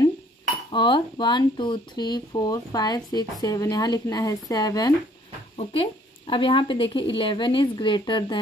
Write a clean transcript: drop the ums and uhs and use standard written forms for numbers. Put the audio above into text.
और 1 2 3 4 5 6 7, यहाँ लिखना है 7। ओके, अब यहाँ पे देखिए 11 is greater than.